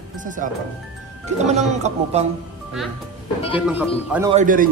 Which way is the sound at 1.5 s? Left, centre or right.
Right.